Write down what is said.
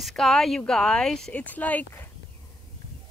Sky, you guys. It's like